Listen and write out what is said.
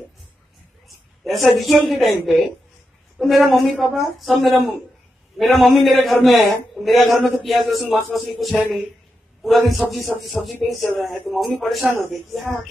ऐसा रिचुअल के टाइम पे तो मेरा मम्मी पापा सब, मेरा मम्मी मेरे घर में है, तो मेरे घर में तो प्याज लहसुन मांस मछली कुछ है नहीं, पूरा दिन सब्जी सब्जी सब्जी पे ही चल रहा है। तो मम्मी परेशान हो गई कि हाँ।